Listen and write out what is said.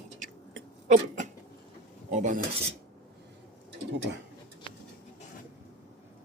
Оп. Оба-на. Опа.